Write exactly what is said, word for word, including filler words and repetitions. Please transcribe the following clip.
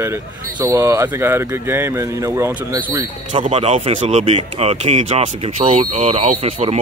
It. So uh, I think I had a good game, and you know, we're on to the next week. Talk about the offense a little bit. Uh, King Johnson controlled uh, the offense for the most.